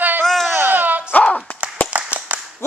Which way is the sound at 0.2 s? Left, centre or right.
Centre.